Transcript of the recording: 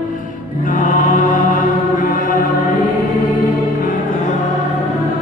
Nanga.